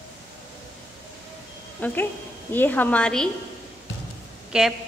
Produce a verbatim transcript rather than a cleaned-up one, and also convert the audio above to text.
Okay, ये हमारी cap.